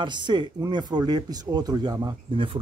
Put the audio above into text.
Parse un Nephrolepis otro yama.